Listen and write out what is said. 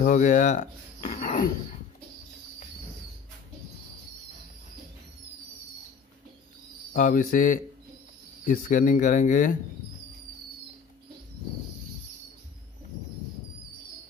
हो गया। अब इसे स्कैनिंग करेंगे।